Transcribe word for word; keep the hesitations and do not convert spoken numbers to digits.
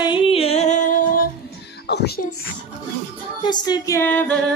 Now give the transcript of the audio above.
Yeah. Oh yes, it's together.